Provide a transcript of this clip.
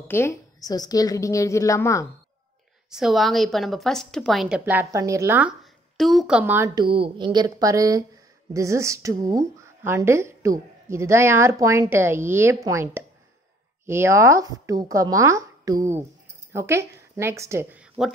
Okay, so scale reading எழுதிடலாமா? So வாங்க, இப்போ நம்ம ஃபஸ்ட்டு பாயிண்ட்டை பிளாட் பண்ணிடலாம். 2 comma 2 எங்கே இருக்கு பாரு. This is 2 and 2. இதுதான் யார் point? A point, A of 2 comma 2. Okay, next what?